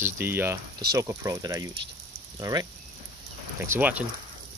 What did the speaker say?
This is the Socarpro that I used. All right. Thanks for watching.